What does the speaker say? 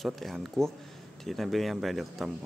Xuất tại Hàn Quốc. Thì này bên em về được tầm.